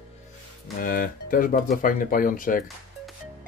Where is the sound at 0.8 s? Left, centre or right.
Left.